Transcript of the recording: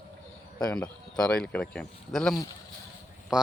അത് കണ്ടോ, തറയിൽ കിടക്കുകയാണ്. ഇതെല്ലാം.